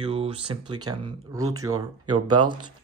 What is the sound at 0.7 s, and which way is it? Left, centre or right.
Speech, centre.